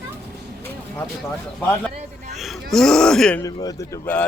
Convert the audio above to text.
వెళ్ళిపోతుంటే.